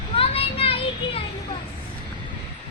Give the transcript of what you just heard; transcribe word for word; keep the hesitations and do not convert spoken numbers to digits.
હવે ના આવી ગઈ બસ.